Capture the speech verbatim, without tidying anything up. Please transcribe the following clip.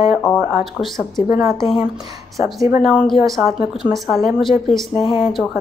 और आज कुछ सब्ज़ी बनाते हैं। सब्ज़ी बनाऊंगी और साथ में कुछ मसाले मुझे पीसने हैं जो।